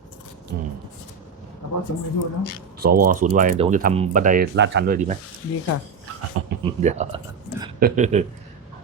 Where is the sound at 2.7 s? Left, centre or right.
Right.